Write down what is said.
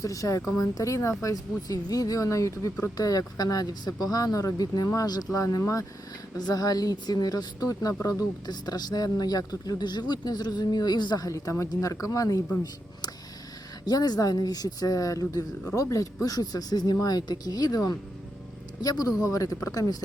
Зустрічаю коментарі на Фейсбуці, відео на Ютубі про те, як в Канаді все погано, робіт нема, житла нема, взагалі ціни ростуть на продукти, страшенно, як тут люди живуть, незрозуміло, і взагалі там одні наркомани і бомжі. Я не знаю, навіщо це люди роблять, пишуть це все, знімають такі відео. Я буду говорити про те.